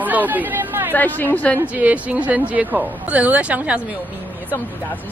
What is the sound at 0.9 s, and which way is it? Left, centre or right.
Speech, left.